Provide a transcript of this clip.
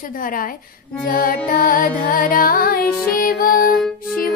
Dharai Jatadharai Shiva Shiva.